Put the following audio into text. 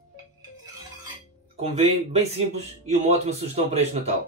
Como veem, bem simples e uma ótima sugestão para este Natal.